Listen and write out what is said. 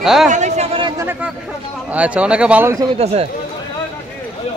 হ্যাঁ, আচ্ছা, অনেকে ভালো হয়েছে কইতাছে।